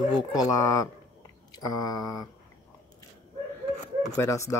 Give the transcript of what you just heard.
Eu vou colar um pedaço da